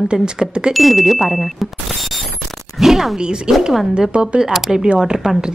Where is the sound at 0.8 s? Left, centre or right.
Centre.